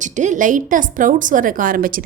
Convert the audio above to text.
லைட்டாக ஸ்ப்ரவுட்ஸ் வரக்கு ஆரம்பிச்சது.